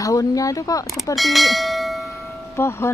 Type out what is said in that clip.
Daunnya itu kok seperti pohon.